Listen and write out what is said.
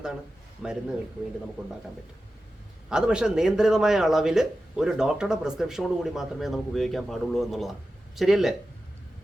എന്താണ് മരുന്നുകൾക്ക് വേണ്ടി നമുക്ക് ഉണ്ടാക്കാൻ പറ്റും. അത് പക്ഷേ നിയന്ത്രിതമായ അളവിൽ ഒരു ഡോക്ടറുടെ പ്രിസ്ക്രിപ്ഷനോട് കൂടി മാത്രമേ നമുക്ക് ഉപയോഗിക്കാൻ പാടുള്ളൂ എന്നുള്ളതാണ്. ശരിയല്ലേ?